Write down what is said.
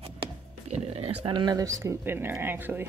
Get it in there. It's got another scoop in there actually.